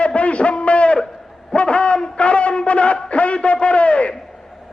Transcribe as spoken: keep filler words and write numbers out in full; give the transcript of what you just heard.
বৈষম্যের প্রধান কারণ বলে আখ্যায়িত করে।